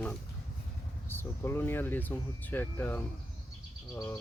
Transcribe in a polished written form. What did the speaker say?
so colonialism হচ্ছে একটা